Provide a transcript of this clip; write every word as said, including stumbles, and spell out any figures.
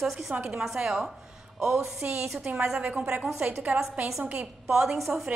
Que são aqui de Maceió, ou se isso tem mais a ver com preconceito que elas pensam que podem sofrer.